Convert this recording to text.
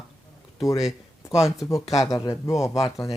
który w końcu pokazał, że było warto.